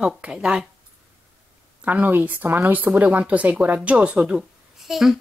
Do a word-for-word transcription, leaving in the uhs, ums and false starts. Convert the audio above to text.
Ok, dai. Hanno visto, ma hanno visto pure quanto sei coraggioso tu. Sì. Mm?